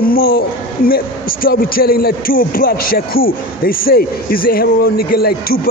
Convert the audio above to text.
More storytelling like Tupac Shakur. They say he's a hero nigga like Tupac.